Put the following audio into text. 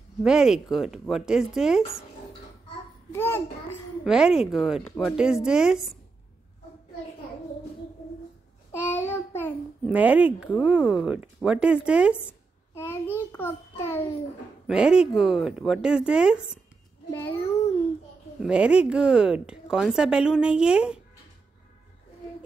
Very good. What is this? Red. Very good. What is this? Aeroplane. Very good. What is this? Helicopter. Very good. What is this? Balloon. Very good. कौन सा balloon है ये?